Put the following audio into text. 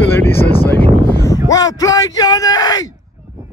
Absolutely sensational. Well played, Johnny!